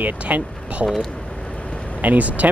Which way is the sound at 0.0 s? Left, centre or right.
Right.